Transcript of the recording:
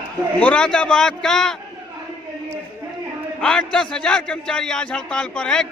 मुरादाबाद का 8-10 हजार कर्मचारी आज हड़ताल पर है।